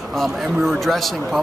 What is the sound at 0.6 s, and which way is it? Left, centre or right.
Speech, centre.